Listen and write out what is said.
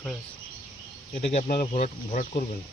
হয়ে আছে। এটা কি আপনারা ভরাট ভরাট করবেন?